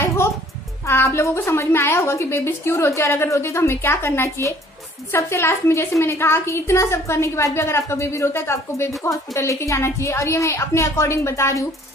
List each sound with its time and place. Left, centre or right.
0.0 s music: left
0.8 s a woman's voice: left